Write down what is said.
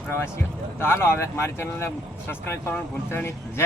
પ્રવાસીઓ. તો હાલો, હવે મારી ચેનલને સબસ્ક્રાઈબ કરવાનું ભૂલશો નહીં. જય.